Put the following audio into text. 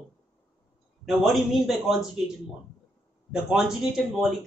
Now, what do you mean by conjugated molecule? The conjugated molecule.